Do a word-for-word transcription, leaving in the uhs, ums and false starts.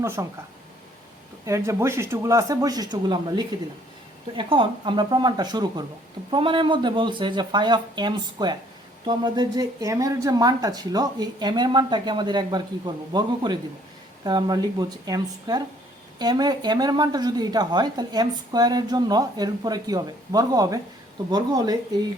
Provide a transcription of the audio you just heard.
সংখ্যা। তো এর যে বৈশিষ্ট্যগুলো আছে, বৈশিষ্ট্যগুলো আমরা লিখে দিলাম। তো এখন আমরা প্রমাণটা শুরু করব। তো প্রমাণের মধ্যে বলছে যে phi of M square. তো আমাদের যে এম এর যে মানটা ছিল, এই এম এর মানটাকে আমাদের একবার কি করব? বর্গ করে দিব। তাহলে আমরা লিখবো হচ্ছে M square. M এর এম এর মানটা যদি এটা হয়, তাহলে এম স্কোয়ারের জন্য এর উপরে কি হবে? বর্গ হবে। তো বর্গ হলে এই।